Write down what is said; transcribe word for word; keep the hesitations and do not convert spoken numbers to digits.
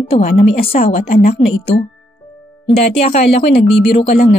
Tuwa na may asawa at anak na ito. Dati akala ko nagbibiro ka lang.